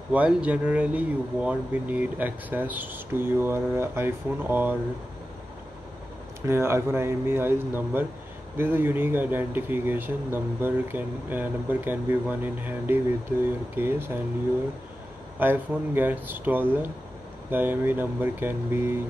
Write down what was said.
While generally you won't be need access to your iPhone or iPhone IMEI's number, this is a unique identification number can be one in handy with your case and your iPhone gets stolen. The IMEI number can be